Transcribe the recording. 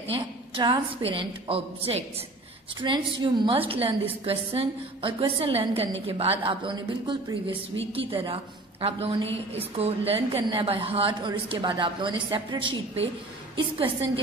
हैं transparent objects. Students, you must learn this question और question learn करने के बाद आप लोगों ने बिल्कुल प्रीवियस वीक की तरह आप लोगों ने इसको लर्न करना है बाय हार्ट और इसके बाद आप लोगों ने सेपरेट शीट पे इस क्वेश्चन के।